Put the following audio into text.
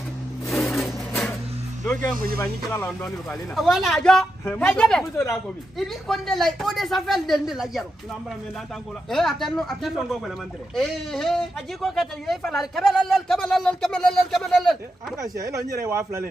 Do kɛ n ko ɲiba ɲi kila la dɔɔni ko ale na. Wala jɔ. He ɲɛ bɛ. Muso da ko bi. I bi ko n de la eau de javel de la jɛrɔ. Sinon an bara mɛn dan tan ko la. A tɛ no, a tɛ no. Sɔn ko gbɛlɛ man tɛrɛ. A ji ko kɛ ten yo i fana kɛmɛ lɛlɛl, kɛmɛ lɛlɛl, kɛmɛ lɛlɛl, kɛmɛ lɛlɛl. An ka siya, e la n yɛrɛ 2000 le.